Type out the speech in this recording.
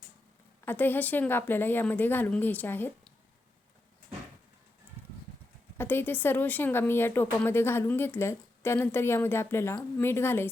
आता ह्या शेंगा आपल्याला यामध्ये घालून घ्यायच्या आहेत. आता इथे सर्व शेंगा मी या टोपामध्ये घालून घेतल्या आहेत. त्यानंतर यामध्ये आपल्याला मीठ घालायचं.